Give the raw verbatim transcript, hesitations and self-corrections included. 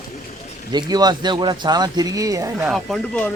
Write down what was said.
జగ్గి వాసుదేవ్ కూడా చాలా తిరిగి ఆయన. పండు.